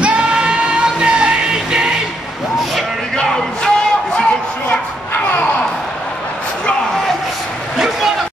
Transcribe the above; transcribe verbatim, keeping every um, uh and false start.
There he goes. It's a good shot.